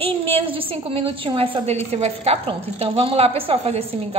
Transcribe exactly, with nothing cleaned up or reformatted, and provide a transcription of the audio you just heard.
Em menos de cinco minutinhos essa delícia vai ficar pronta. Então vamos lá, pessoal, fazer esse mingau.